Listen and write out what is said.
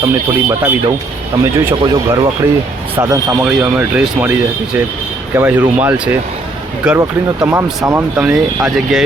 તમને થોડી બતાવી દઉં. તમે જોઈ શકો છો, ઘરવખરી સાધન સામગ્રી, અમે ડ્રેસ મળી શકે છે, કહેવાય છે રૂમાલ છે, ઘરવખરીનો તમામ સામાન તમને આ જગ્યાએ.